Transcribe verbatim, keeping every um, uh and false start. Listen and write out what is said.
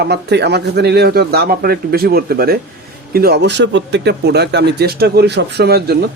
আমার থেকে আমার কাছে নিলে হয়তো দাম আপনার একটু বেশি পড়তে পারে, কিন্তু অবশ্যই প্রত্যেকটা প্রোডাক্ট আমি চেষ্টা করি সবসময়ের জন্য।